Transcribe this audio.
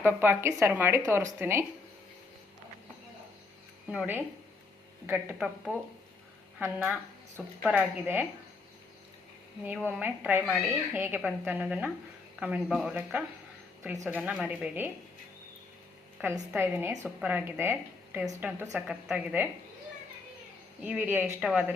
ಪಪ್ಪು ಹಾಕಿ serve ಮಾಡಿ ತೋರಿಸ್ತೀನಿ. ನೋಡಿ, ಗಟ್ಟಿಪಪ್ಪು ಅನ್ನ ಸೂಪರಾಗಿದೆ. ನೀವೊಮ್ಮೆ ಟ್ರೈ ಮಾಡಿ ಹೇಗೆ ಬಂತು ಅನ್ನೋದನ್ನು ಕಮೆಂಟ್ ಮೂಲಕ ತಿಳಿಸೋದನ್ನು ಮರಿಬೇಡಿ. ಕಲಿಸ್ತಾ ಇದ್ದೀನಿ, ಸೂಪರಾಗಿದೆ, ಟೇಸ್ಟ್ ಅಂತೂ ಸಖತ್ತಾಗಿದೆ. ಈ ವಿಡಿಯೋ ಇಷ್ಟವಾದಲ್ಲಿ.